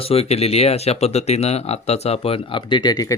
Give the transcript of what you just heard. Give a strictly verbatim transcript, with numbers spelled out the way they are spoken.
सोय केलेली आहे. अशा पद्धतीनं आत्ताचा आपण अपडेट या ठिकाणी.